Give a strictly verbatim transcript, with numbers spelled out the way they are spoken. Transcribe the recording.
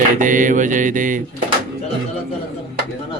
जय देव जय देव. चला चला चला चला.